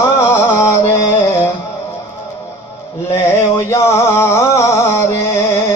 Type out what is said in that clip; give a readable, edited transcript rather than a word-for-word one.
ले ओ यार।